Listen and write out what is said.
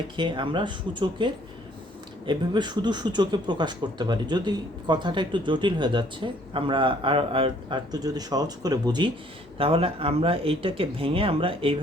রেখে আমরা সূচকের এভাবে শুধু সূচকে প্রকাশ করতে পারি। যদি কথাটা একটু জটিল হয়ে যাচ্ছে, আমরা আর একটু যদি সহজ করে বুঝি, তাহলে আমরা এইটাকে ভেঙে আমরা।